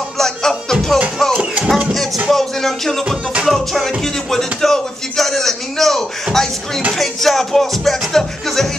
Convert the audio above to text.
Like up the po-po. I'm exposed and I'm killing with the flow, trying to get it with the dough. If you got it, let me know. Ice cream, paint job, all scratched up, cause I hate.